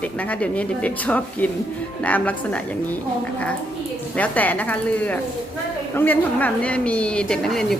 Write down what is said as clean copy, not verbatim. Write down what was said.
ๆนะคะ เดี๋ยวนี้เด็กๆชอบกินน้ำลักษณะอย่างนี้นะคะ แล้วแต่นะคะเลือก โรงเรียนของหม่ำเนี่ยมีเด็กนักเรียนอยู่